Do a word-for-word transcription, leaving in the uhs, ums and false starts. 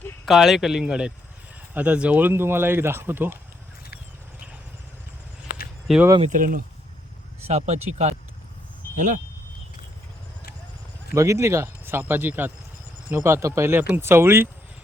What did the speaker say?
काळे कलिंगड आहेत. आता जवळून तुम्हाला एक दाखवतो. हे बघा मित्रांनो, सापाची कात है ना? बघितली का सापाची कात? नको, आता पहिले आपण चवळी.